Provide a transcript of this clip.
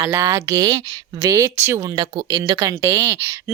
అలాగే వేచి ఉండకు. ఎందుకంటే.